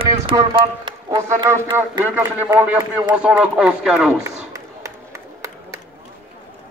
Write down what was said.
Nils Kullman och sen Lukas Limon, Jesper Johansson och Oskar Ros.